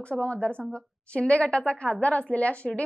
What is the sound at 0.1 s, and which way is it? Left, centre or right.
A woman's voice, left.